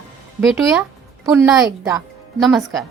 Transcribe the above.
भेटूया पुन्हा एकदा. नमस्कार.